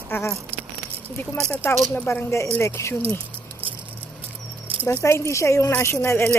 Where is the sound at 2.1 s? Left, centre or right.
Left.